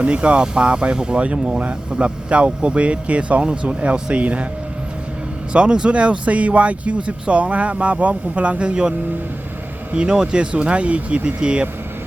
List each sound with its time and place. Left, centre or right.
0.0 s speech: right
5.5 s speech: centre